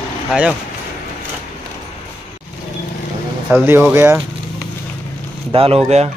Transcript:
आ जाओ। हल्दी हो गया, दाल हो गया।